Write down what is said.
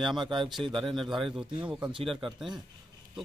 नियामक आयोग से दरें निर्धारित होती हैं, वो कंसीडर करते हैं। तो।